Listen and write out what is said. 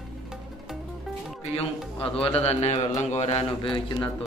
കുപ്പിയും അതുപോലെ തന്നെ വെള്ളം കോരാൻ ഉപയോഗിക്കുന്ന.